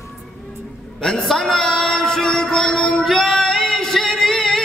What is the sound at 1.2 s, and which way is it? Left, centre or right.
Music, centre.